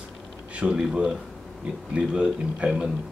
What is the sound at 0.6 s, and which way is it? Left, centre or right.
Speech, centre.